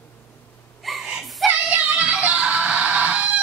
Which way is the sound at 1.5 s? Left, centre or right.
Right.